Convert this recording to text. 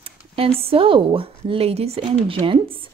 And so, ladies and gents,